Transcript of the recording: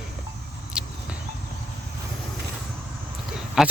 আচ্ছা।